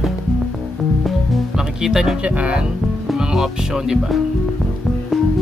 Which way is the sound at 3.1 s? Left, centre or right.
Centre.